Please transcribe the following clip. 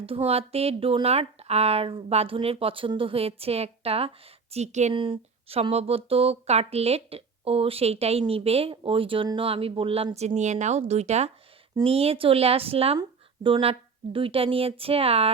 ধোঁয়াতে donut আর বাঁধনের পছন্দ হয়েছে একটা চিকেন, সম্ভবত কাটলেট, ও সেইটাই নিবে। ওই জন্য আমি বললাম যে নিয়ে নাও দুইটা। নিয়ে চলে আসলাম। ডোনাট দুইটা নিয়েছে। আর।